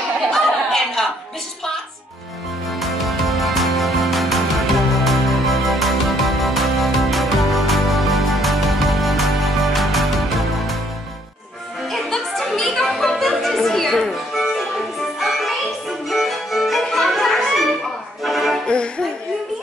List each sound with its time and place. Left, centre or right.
0.3 s a sound: centre
2.8 s music: centre
11.9 s music: centre
18.7 s music: centre